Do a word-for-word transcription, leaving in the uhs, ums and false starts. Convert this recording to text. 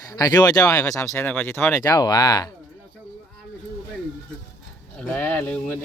ให้คือว่าเจ้าให้ข่อยสามแสนข่อยสิทอนให้เจ้าว่า เราส่งอ่านหนังสือเป็น แล้วลืมเงิน.